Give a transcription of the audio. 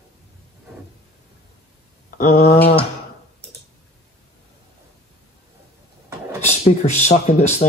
Speakers suck in this thing.